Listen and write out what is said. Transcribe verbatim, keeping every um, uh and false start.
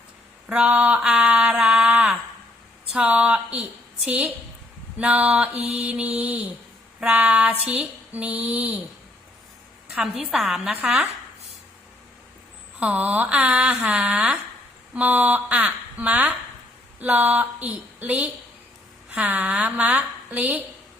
รออารา ชออิชิ นออีนี ราชินี คำที่สามนะคะ หออาหา มออะมะ ลออิลิ หามะลิ